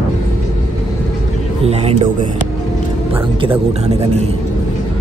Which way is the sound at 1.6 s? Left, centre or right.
Centre.